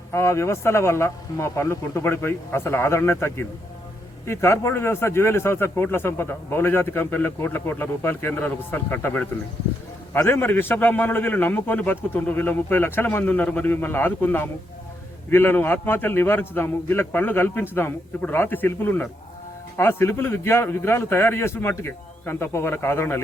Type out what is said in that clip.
ఆ వ్యవస్థల వల్ల మా పనులు కుంటుపడిపోయి అసలు ఆదరణే తగ్గింది. ఈ కార్పొరేట్ వ్యవస్థ, జ్యువెలరీ సంస్థ కోట్ల సంపద, బహుళజాతి కంపెనీలకు కోట్ల కోట్ల రూపాయలు కేంద్ర వ్యవస్థలు కట్టబెడుతున్నాయి. అదే మరి విశ్వబ్రాహ్మణులు వీళ్ళు నమ్ముకొని బతుకుతుండ్రు. వీళ్ళు 30 లక్షల మంది ఉన్నారు. మరి మిమ్మల్ని ఆదుకుందాము, వీళ్ళను ఆత్మహత్యలు నివారించుదాము, వీళ్ళకి పనులు కల్పించుదాము. ఇప్పుడు రాతి శిల్పులు ఉన్నారు. ఆ శిల్పులు విగ్రహాలు తయారు చేసిన మట్టుకే కానీ తప్ప వాళ్ళకి ఆదరణ.